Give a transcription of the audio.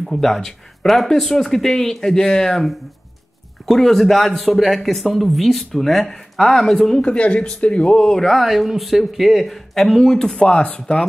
Dificuldade. Para pessoas que têm curiosidade sobre a questão do visto, né? Ah, mas eu nunca viajei para o exterior, ah, eu não sei o quê. É muito fácil, tá?